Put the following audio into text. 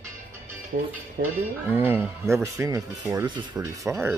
Corduroy? Never seen this before. This is pretty fire,